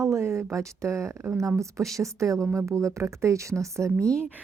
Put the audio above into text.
Бачите, нам пощастило, ми були практично самі.